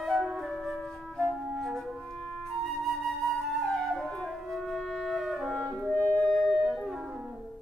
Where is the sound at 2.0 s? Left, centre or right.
Centre.